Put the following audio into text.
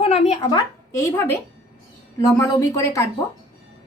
এখন আমি আবার এইভাবে লম্বালম্বি করে কাটবো।